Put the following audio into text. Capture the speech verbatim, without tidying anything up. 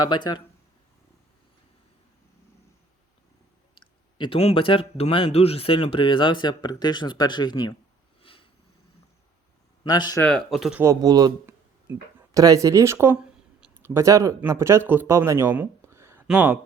Батяр? І тому батяр до мене дуже сильно прив'язався практично з перших днів. Наше отут во було третє ліжко. Батяр на початку спав на ньому. Но.